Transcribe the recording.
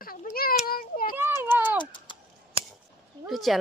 Lub